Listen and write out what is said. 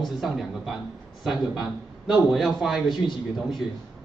时上两个班、三个班，那我要发一个讯息给同学。